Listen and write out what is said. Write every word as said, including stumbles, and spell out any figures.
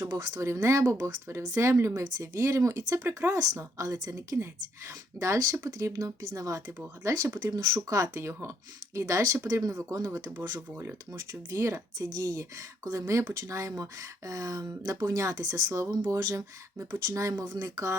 Бог створив небо, Бог створив землю, ми в це віримо, і це прекрасно, але це не кінець. Далі потрібно пізнавати Бога, далі потрібно шукати Його, і далі потрібно виконувати Божу волю, тому що віра – це дії. Коли ми починаємо е, наповнятися Словом Божим, ми починаємо вникати.